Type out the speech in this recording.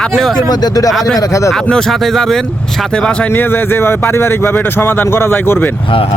মধ্যে দুটা বাড়ি মারা খেদা দাও। আপনিও সাথে যাবেন, সাথে বাসায় নিয়ে যায় যেভাবে পারিবারিক ভাবে এটা সমাধান করা যায় করবেন। হ্যাঁ।